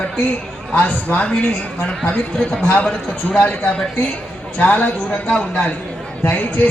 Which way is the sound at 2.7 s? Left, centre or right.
Left.